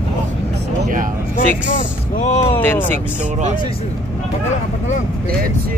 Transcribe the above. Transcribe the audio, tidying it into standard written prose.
6. 10-6. Apat na lang, apat na lang. 10-6.